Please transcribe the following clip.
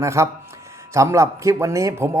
นะครับ สำหรับคลิปวันนี้ผม